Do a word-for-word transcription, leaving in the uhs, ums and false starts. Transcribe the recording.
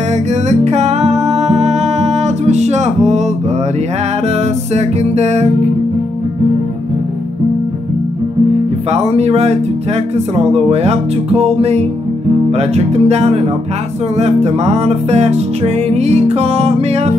The cards were shuffled, but he had a second deck. He followed me right through Texas and all the way up to cold Maine. But I tricked him down in El Paso and left him on a fast train. He caught me up.